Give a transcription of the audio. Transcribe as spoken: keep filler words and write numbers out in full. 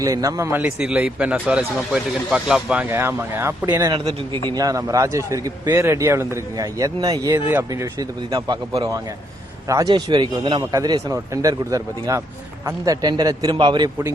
இல்லை, நம்ம மல்லி சீரியல் இப்போ என்ன சுவாரஸ்யமாக போயிட்டு இருக்குன்னு பார்க்கலாம் வாங்க. ஆமாங்க, அப்படி என்ன நடந்துட்டு இருக்கீங்களா? நம்ம ராஜேஸ்வரிக்கு பேரடியாக விழுந்திருக்குங்க. என்ன ஏது அப்படின்ற விஷயத்தை பற்றி தான் பார்க்க போகிறோம் வாங்க. ராஜேஸ்வரிக்கு வந்து நம்ம கதிரேசன் ஒரு டெண்டர் கொடுத்தாரு பார்த்தீங்களா? அந்த டெண்டரை திரும்ப அவரே பிடிங்கி.